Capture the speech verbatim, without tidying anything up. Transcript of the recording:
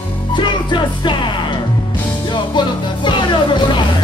Future Star. Yo, pull up that. Pull up that.